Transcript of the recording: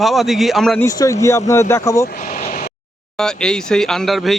ভাবাদিঘি আমরা নিশ্চয়ই গিয়ে আপনাদের দেখাবো। এই সেই আন্ডার।